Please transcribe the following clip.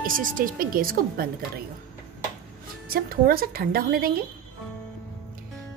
इसी स्टेज पे गैस को बंद कर रही हूँ। इसे हम थोड़ा सा ठंडा होने देंगे।